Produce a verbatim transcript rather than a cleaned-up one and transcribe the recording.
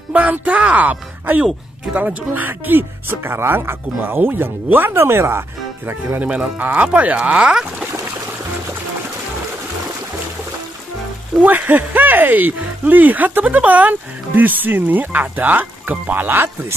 Mantap. Ayo kita lanjut lagi. Sekarang aku mau yang warna merah. Kira-kira ini mainan apa ya? Wehey, lihat teman-teman. Di sini ada kepala